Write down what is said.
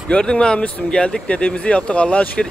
Gördün mü Müslüm, geldik dediğimizi yaptık Allah'a şükür.